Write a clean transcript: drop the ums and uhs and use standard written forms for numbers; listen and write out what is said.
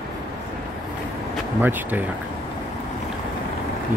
Бачите як.